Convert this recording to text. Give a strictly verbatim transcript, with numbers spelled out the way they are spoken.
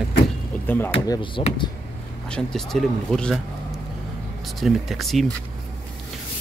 قدام العربية بالظبط عشان تستلم الغرزة، تستلم التجسيم.